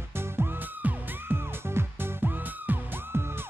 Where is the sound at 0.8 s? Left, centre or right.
Right.